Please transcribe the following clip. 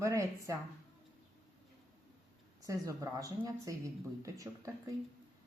Береться це зображення, цей відбиточок такий.